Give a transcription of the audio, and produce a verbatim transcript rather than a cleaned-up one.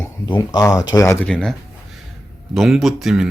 농, 아, 저희 아들이네. 농부팀이네.